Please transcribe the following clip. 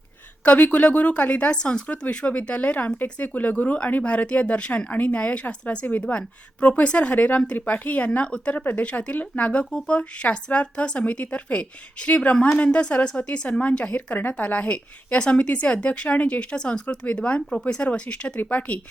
कवी कुलगुरू कालिदास संस्कृत विश्वविद्यालय रामटेकचे कुलगुरू आणि भारतीय दर्शन आणि न्यायशास्त्राचे विद्वान प्रोफेसर हरेराम त्रिपाठी यांना उत्तर प्रदेशातील नागकूप शास्त्रार्थ समितीतर्फे श्री ब्रह्मानंद सरस्वती सन्मान जाहीर करण्यात आला आहे. या समितीचे अध्यक्ष आणि ज्येष्ठ संस्कृत विद्वान प्रोफेसर वशिष्ठ त्रिपाठी.